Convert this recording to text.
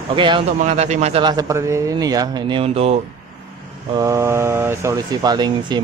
Oke ya, untuk mengatasi masalah seperti ini ya, ini untuk solusi paling simpel.